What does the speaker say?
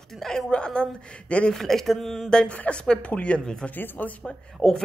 Den einen oder anderen, der dir vielleicht dann dein Fressbrett polieren will. Verstehst du, was ich meine? Auch